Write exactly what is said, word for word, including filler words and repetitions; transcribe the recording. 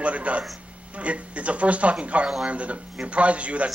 What it does. It, it's a first talking car alarm that apprises you that.